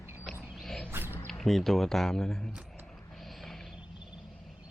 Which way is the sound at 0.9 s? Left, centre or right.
Right.